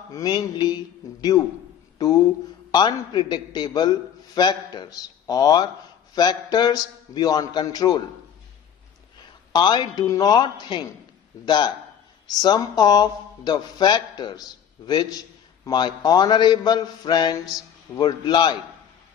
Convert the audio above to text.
Mainly due to unpredictable factors or factors beyond control. I do not think that some of the factors which my honorable friends would like.